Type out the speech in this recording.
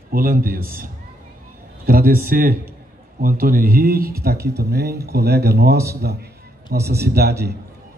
Holandesa. Agradecer o Antônio Henrique, que está aqui também, colega nosso da nossa cidade.